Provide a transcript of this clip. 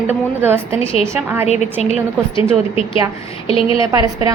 2-3 ദിവസത്തിന് ശേഷം ആരെ വെച്ചെങ്കിലും ഒന്ന് ക്വസ്റ്റ്യൻ ചോദിപ്പിക്കുക, ഇല്ലെങ്കിൽ പരസ്പരം.